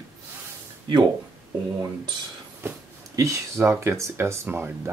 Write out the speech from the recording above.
Jo, und ich sage jetzt erstmal